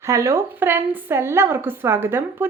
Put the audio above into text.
Hello friends, എല്ലാവർക്കും സ്വാഗതം.